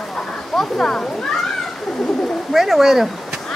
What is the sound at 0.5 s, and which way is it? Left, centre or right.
Speech, centre.